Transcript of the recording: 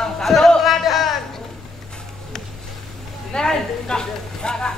Satu. Teladan. Nen.